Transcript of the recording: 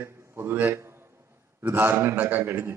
പൊതുവെ ഒരു ധാരണ ഉണ്ടാക്കാൻ കഴിഞ്ഞ്.